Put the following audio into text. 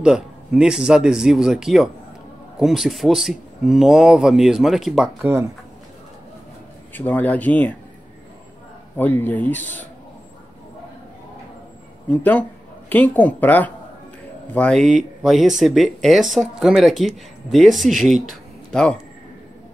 Nesses adesivos aqui, ó, como se fosse nova mesmo. Olha que bacana. Deixa eu dar uma olhadinha. Olha isso. Então, quem comprar vai receber essa câmera aqui desse jeito, tá? Ó.